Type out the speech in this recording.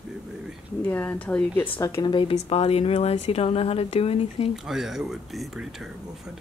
Be a baby. Yeah, until you get stuck in a baby's body and realize you don't know how to do anything. Oh yeah, it would be pretty terrible if I